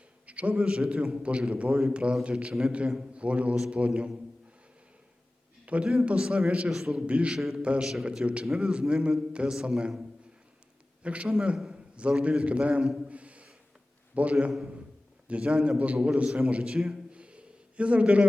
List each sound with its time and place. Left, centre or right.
0.3 s a man's voice: right
5.6 s a man's voice: right
6.7 s a man's voice: centre
6.9 s a man's voice: right
7.3 s a man's voice: centre
7.6 s a man's voice: right
11.0 s a man's voice: right
12.8 s a man's voice: centre
13.1 s a sound: right
14.2 s a man's voice: right
17.1 s a sound: right